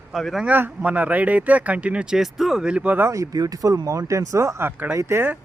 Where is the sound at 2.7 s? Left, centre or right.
Centre.